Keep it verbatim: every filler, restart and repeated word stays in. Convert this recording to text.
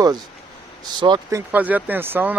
Só que tem que fazer atenção.